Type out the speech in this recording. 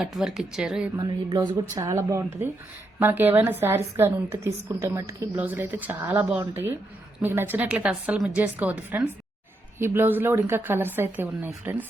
Cut work ఇచ్చారు. మనం ఈ బ్లౌజ్ కూడా చాలా బాగుంటుంది. మనకి ఏవైనా శారీస్ కానీ ఉంటే తీసుకుంటే మట్టుకి బ్లౌజులు అయితే చాలా బాగుంటాయి. మీకు నచ్చినట్లయితే అస్సలు మిస్ చేసుకోవద్దు ఫ్రెండ్స్. ఈ బ్లౌజ్లో కూడా ఇంకా కలర్స్ అయితే ఉన్నాయి ఫ్రెండ్స్.